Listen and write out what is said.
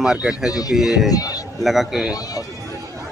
Market है जो कि ये लगा के।